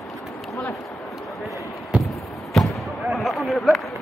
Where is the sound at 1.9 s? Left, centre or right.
Centre.